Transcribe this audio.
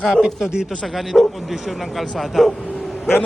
Kapit to dito sa ganitong kondisyon ng kalsada.